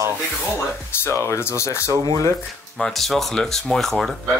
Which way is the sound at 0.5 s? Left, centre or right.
Left.